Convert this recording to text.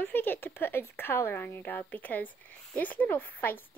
Don't forget to put a collar on your dog because this little feisty